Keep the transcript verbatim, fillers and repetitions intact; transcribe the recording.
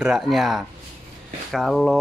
Geraknya. Kalau